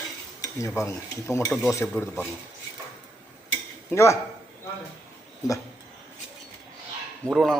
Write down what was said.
இங்கே பாருங்கள், இப்போ மட்டும் தோசை எப்படி வருது பாருங்கள். இங்கே வா, இந்த முருகனா.